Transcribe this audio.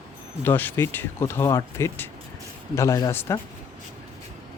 10 fit, কোথাও 8 fit ঢালাই রাস্তা।